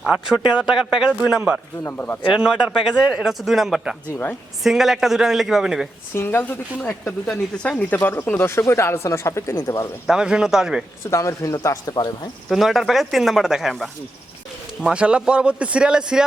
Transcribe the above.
68,000 টাকার প্যাকেজে 2 number. 2 number বাচ্চা। এটা 9টার প্যাকেজে এটা হচ্ছে 2 নাম্বারটা। জি ভাই। সিঙ্গেল একটা দুটা নিলে কিভাবে নেবে? সিঙ্গেল যদি কোনো একটা দুটা নিতে চায় নিতে পারবে, কোনো দর্শক এটা আলোচনা সাপেক্ষে নিতে পারবে। দামের ভিন্নতা আসবে, কিছু দামের ভিন্নতা আসতে পারে ভাই। তো 9টার প্যাকেজ 3 নাম্বারটা দেখাই আমরা। মাশাআল্লাহ, পরবর্তী সিরিয়ালে সিরিয়াল।